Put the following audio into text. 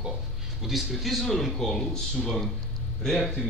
Kolu. U diskretizovanom kolu su vam reaktivne